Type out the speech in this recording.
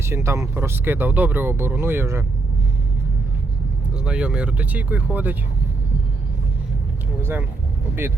Він там розкидав добриво, боронує вже. Знайомий ротаційкою ходить. Веземо обід.